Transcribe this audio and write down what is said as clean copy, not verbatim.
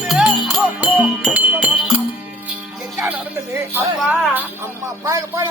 என்ன நடந்தது? அப்பா. அம்மா பாருங்க.